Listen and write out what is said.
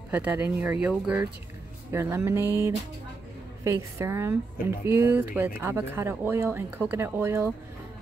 Put that in your yogurt, your lemonade, face serum infused with avocado oil and coconut oil.